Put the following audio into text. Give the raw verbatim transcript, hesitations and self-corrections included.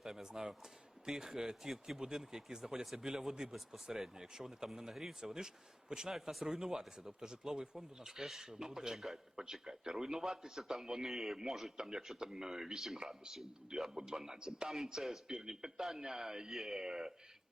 Там, я знаю, тих, е, ті, ті будинки, які знаходяться біля води безпосередньо, якщо вони там не нагріються, вони ж починають у нас руйнуватися. Тобто житловий фонд у нас теж Ну, буде. Почекайте, почекайте. Руйнуватися там вони можуть, там, якщо там вісім градусів буде або дванадцять. Там це спірні питання, є.